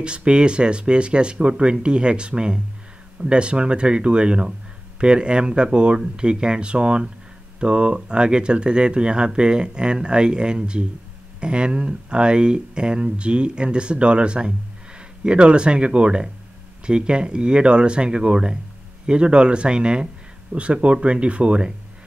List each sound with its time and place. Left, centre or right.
0.0 s speech: right